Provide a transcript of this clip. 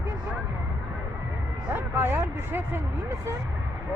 Gel gel. Bak kayar düşersen iyi misin?